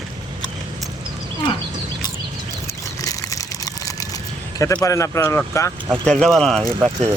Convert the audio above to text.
খেতে পারেন আপনারা লটকা। আর তেলটা ভালো না বাচ্চাদের।